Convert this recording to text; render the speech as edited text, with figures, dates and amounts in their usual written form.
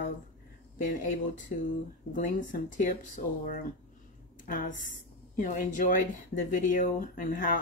Been able to glean some tips or you know, enjoyed the video and how